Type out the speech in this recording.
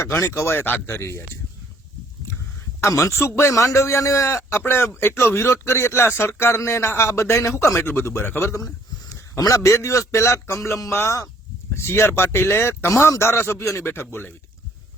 ઘણી કવાયત હાથ ધરી રહ્યા છે. આ મનસુખભાઈ માંડવિયાને આપણે એટલો વિરોધ કરી એટલે આ સરકારને આ બધાને શું કામ એટલું બધું બરે ખબર તમને? હમણાં 2 દિવસ પહેલા કમલમમાં CR પાટીલે તમામ ધારાસભ્યોની બેઠક બોલાવી હતી.